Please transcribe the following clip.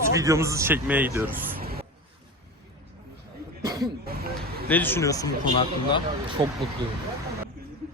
Videomuzu çekmeye gidiyoruz. Ne düşünüyorsun bu konu hakkında? Çok mutluyum.